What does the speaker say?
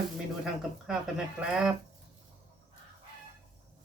เมนูทำกับข้าวกันนะครับ